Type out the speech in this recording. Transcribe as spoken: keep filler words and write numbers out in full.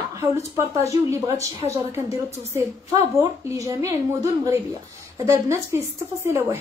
حاولوا تبارطاجيو، اللي بغات شي حاجة راه كنديروا التوصيل فابور لجميع المدن المغربية. هذا البنات فيه ستة فاصلة واحد.